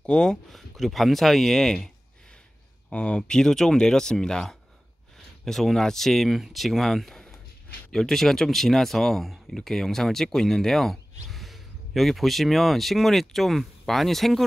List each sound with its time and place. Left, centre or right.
0.0 s speech: centre
0.5 s speech: centre
2.9 s speech: left; by 14.4 s centre